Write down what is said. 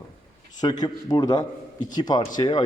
Söküp buradan iki parçaya.